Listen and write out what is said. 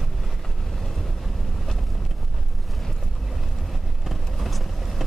(no speech)